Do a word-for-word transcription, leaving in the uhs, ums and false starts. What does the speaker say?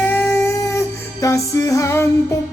따스한.